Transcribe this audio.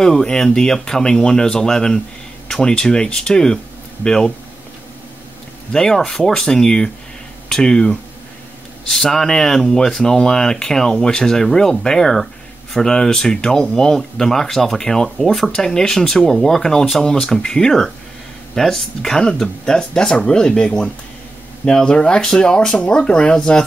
In the upcoming Windows 11 22H2 build, they are forcing you to sign in with an online account, which is a real bear for those who don't want the Microsoft account or for technicians who are working on someone's computer. That's kind of that's a really big one. Now, there actually are some workarounds, and I